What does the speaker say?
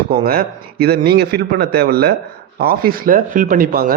வச்சுக்கோங்க. இதை நீங்கள் ஃபில் பண்ண தேவையில்ல, ஆஃபீஸில் ஃபில் பண்ணிப்பாங்க.